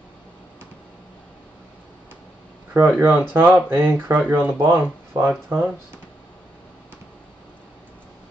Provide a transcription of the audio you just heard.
Kraut, you're on top, and Kraut, you're on the bottom. 5 times.